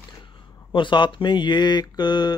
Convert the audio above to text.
और साथ में ये एक